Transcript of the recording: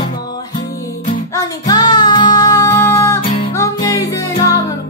Hi. Nangin ka ngam ngei ze la.